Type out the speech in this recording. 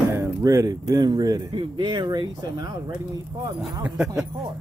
Man, ready, been ready. You been ready. He said, man, I was ready when you called me. I was just playing cards.